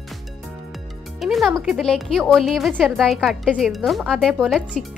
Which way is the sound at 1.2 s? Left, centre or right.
Centre.